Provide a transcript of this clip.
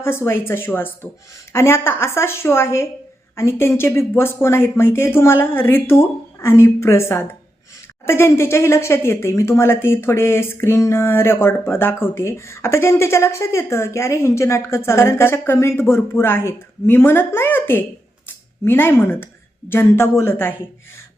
फसवायचा show असतो. आणि आता असाच शो आहे आणि त्यांचे बिग बॉस कोण आहेत माहिती आहे तुम्हाला? रितू आणि प्रसाद. आता जनतेच्याही लक्षात येते, मी तुम्हाला ती थोडे स्क्रीन रेकॉर्ड दाखवते. आता जनतेच्या लक्षात येतं की अरे, ह्यांचे नाटकं चालू, कारण कशा कमेंट भरपूर आहेत. मी म्हणत नाही ते, मी नाही म्हणत, जनता बोलत आहे.